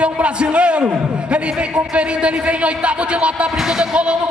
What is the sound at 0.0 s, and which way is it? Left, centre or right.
Speech, right.